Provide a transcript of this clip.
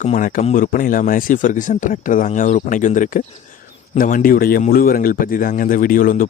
வணக்கம். விற்பனையில் Massey Ferguson tractor தாங்க விற்பனைக்கு வந்திருக்கு. இந்த வண்டியுடைய முழு விவரங்கள் பற்றி தாங்க இந்த வீடியோவில் வந்து.